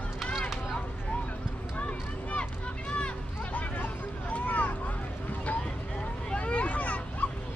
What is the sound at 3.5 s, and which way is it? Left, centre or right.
Hubbub, left.